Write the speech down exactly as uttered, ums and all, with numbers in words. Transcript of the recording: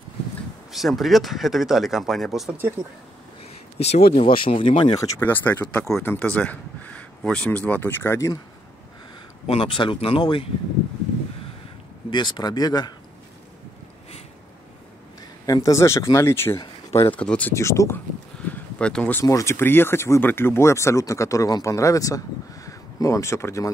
Всем привет, это Виталий, компания Boston Technic. И сегодня вашему вниманию я хочу предоставить вот такой вот эм тэ зэ восемьдесят два точка один. Он абсолютно новый, без пробега. эм тэ зэшек в наличии порядка двадцати штук, поэтому вы сможете приехать, выбрать любой абсолютно, который вам понравится. Мы вам все продемонстрируем.